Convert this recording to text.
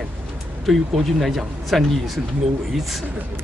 对于国军来讲，战力是能够维持的。